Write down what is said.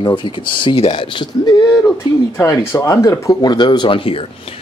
Know if you can see that. It's just little teeny tiny. So I'm going to put one of those on here.